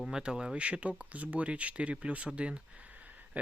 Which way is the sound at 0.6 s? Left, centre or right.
Right.